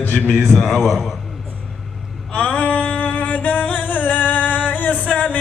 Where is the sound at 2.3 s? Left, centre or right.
Left.